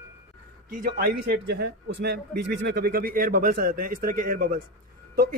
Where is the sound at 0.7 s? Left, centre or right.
Right.